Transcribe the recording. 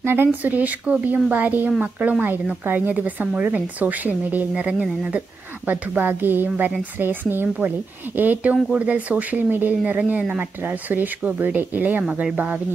നടൻ സുരേഷ് ഗോപിയും ഭാര്യയും മക്കളുമായിരുന്നു കഴിഞ്ഞ ദിവസം മുഴുവൻ സോഷ്യൽ മീഡിയയിൽ നിറഞ്ഞു നിന്നത്. വധു ഭാഗ്യയെയും വരൻ ശ്രേയസിനെയും പോലെ ഏറ്റവും കൂടുതൽ സോഷ്യൽ മീഡിയയിൽ നിറഞ്ഞു നിന്ന മറ്റൊരാൾ സുരേഷ് ഗോപിയുടെ ഇളയ മകൾ ഭാവിനി.